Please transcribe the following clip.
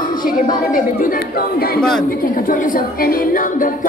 Shake your body, baby, do that conga. Come on. You can't control yourself any longer.